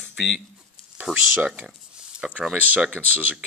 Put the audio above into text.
Feet per second. After how many seconds does it